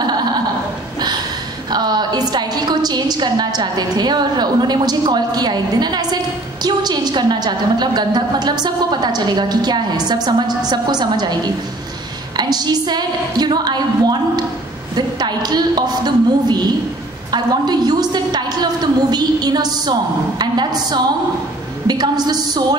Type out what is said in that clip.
इस टाइटल को चेंज करना चाहते थे और उन्होंने मुझे कॉल किया एक दिन and I said, क्यों चेंज करना चाहते हो? मतलब गंधक मतलब सबको पता चलेगा कि क्या है, सबको समझ आएगी। And she said, I want the title of the movie, I want to use the title of the movie in a song, and that song becomes the soul.